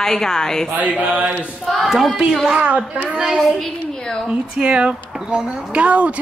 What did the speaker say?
Bye, guys. Bye, you guys. Bye. Don't be loud. It was nice meeting you. You too. We going now? Go to